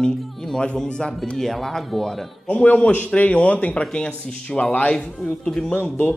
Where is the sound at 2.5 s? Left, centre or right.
Left.